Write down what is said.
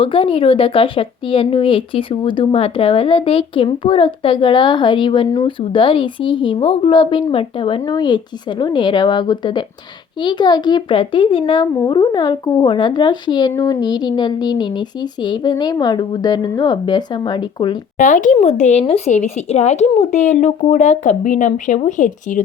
ರೋಗ ನಿರೋಧಕ ಶಕ್ತಿಯನ್ನು ಹೆಚ್ಚಿಸುವುದು ಮಾತ್ರವಲ್ಲದೆ ಕೆಂಪು ರಕ್ತಗಳ ಹರಿವನ್ನು ಸುಧಾರಿಸಿ ಹಿಮೋಗ್ಲೋಬಿನ್ ಮಟ್ಟವನ್ನು ಹೆಚ್ಚಿಸಲು ನೆರವಾಗುತ್ತದೆ. ಹೀಗಾಗಿ ಪ್ರತಿದಿನ 3-4 ಒಣದ್ರಾಕ್ಷಿಯನ್ನು ನೀರಿನಲ್ಲಿ ನೆನೆಸಿ ಸೇವನೆ ಮಾಡುವುದನ್ನು ಅಭ್ಯಾಸ ಮಾಡಿಕೊಳ್ಳಿ. ರಾಗಿ ಮುದ್ದೆಯನ್ನು ಸೇವಿಸಿ. ರಾಗಿ ಮುದ್ದೆಯಲ್ಲೂ ಕೂಡ ಕಬ್ಬಿಣಾಂಶವು ಹೆಚ್ಚಿರುತ್ತದೆ.